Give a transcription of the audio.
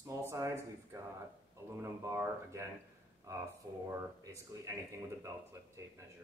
Small size, we've got aluminum bar, again, for basically anything with a belt clip tape measure.